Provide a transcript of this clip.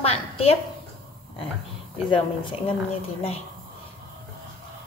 Bạn tiếp. Đấy, bây giờ mình sẽ ngâm như thế này.